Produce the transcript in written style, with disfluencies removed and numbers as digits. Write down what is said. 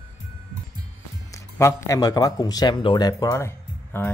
Vâng, em mời các bác cùng xem độ đẹp của nó này.